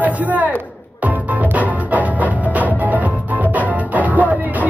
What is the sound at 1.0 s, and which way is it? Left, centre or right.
Music, right.